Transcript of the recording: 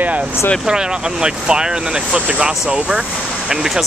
So they put it on like fire and then they flip the glass over, and because